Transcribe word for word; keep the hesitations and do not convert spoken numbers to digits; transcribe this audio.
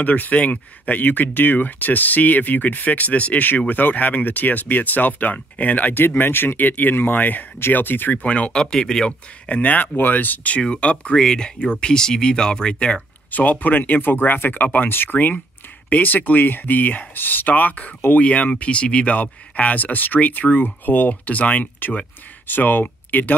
Another thing that you could do to see if you could fix this issue without having the T S B itself done. And I did mention it in my J L T three point oh update video, and that was to upgrade your P C V valve right there. So I'll put an infographic up on screen. Basically, the stock O E M P C V valve has a straight through hole design to it. So it does.